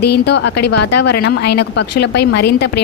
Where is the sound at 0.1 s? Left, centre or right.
Left.